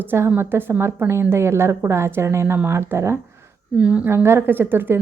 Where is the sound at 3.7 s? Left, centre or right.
Centre.